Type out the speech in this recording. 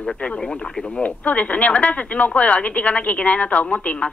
ただきたいと思うんですけども。そうですよね。私たちも声を上げていかなきゃいけないなとは思っています。